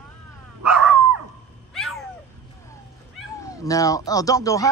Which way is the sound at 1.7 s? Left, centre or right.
Centre.